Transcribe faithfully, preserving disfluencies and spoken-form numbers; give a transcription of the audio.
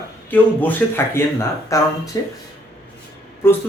কেউ বসে থাকিয়েন না, কারণ হচ্ছে প্রস্তুত।